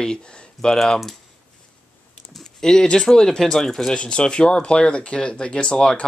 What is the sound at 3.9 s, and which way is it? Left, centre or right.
Speech, left.